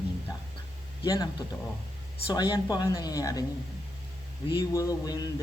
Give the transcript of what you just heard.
Duck. Yan ang totoo. So ayan po ang nangyayari ngayon. We will win.